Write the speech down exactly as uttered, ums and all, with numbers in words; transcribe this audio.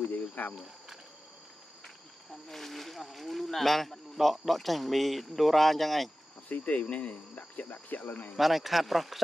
និយាយខាំ បាទដកដកចេញមីដូរ៉ាអញ្ចឹងឯង ស៊ីទេនេះដាក់ខ្ជាក់ដាក់ខ្ជាក់ឡើងឯង បាទហើយខាតប្រុស។